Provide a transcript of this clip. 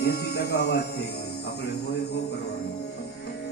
80% અવાજ થઈ ગયો. આપણે હોય હો કરવાનું.